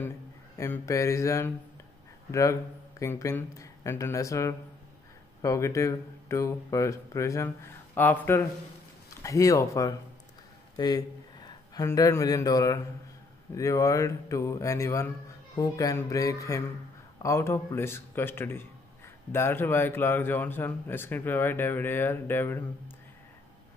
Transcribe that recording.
Imprisoned drug kingpin, international fugitive to prison after he offered a $100 million reward to anyone who can break him out of police custody. Directed by Clark Johnson, screenplay by David Ayer, David.